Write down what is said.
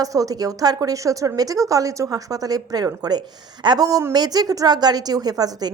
ঘটনাস্থল থেকে উদ্ধার করে শিলচর মেডিকেল কলেজ ও হাসপাতালে প্রেরণ করে এবং ও ম্যাজিক ট্রাক গাড়িটিও হেফাজতে।